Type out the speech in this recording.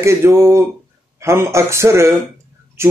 कि जो हम अक्सर।